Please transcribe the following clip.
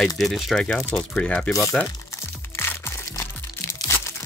I didn't strike out, so I was pretty happy about that.